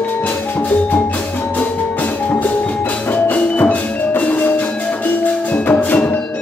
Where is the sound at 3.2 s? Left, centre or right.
Left.